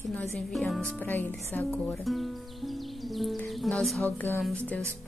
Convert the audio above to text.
Que nós enviamos para eles agora. Nós rogamos, Deus.